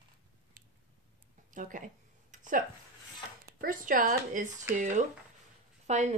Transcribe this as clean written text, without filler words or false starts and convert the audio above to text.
Okay, so first job is to find the